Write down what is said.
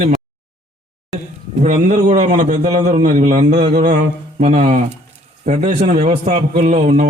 ఇప్పుడు అందరూ కూడా మన పెద్దలందరూ ఉన్నారు. వీళ్ళందరూ కూడా మన ఫెడరేషన్ వ్యవస్థాపకుల్లో ఉన్న.